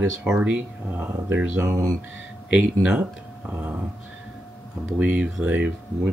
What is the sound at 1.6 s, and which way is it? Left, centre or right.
Speech, right.